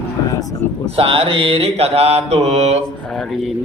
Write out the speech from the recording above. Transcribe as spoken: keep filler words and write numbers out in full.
มาสัมพุท สารีริกธาตุ สารี